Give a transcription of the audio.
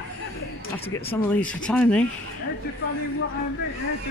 I have to get some of these for Tony.